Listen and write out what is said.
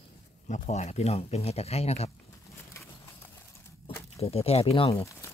มาพ้อแล้วพี่น้อง เป็นเห็ดตะไคร้นะครับ เกิดแท้ๆ พี่น้องเนี่ย